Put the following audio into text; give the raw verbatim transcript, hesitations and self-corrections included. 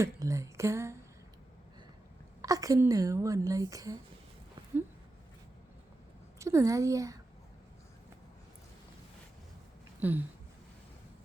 Like I can no one like her. Hmm? Cho từ Nadia. Ừ.